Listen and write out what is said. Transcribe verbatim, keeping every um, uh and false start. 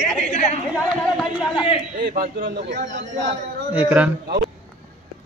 एक रन.